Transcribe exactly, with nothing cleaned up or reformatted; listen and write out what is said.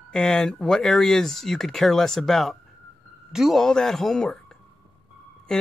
and what areas you could care less about. Do all that homework.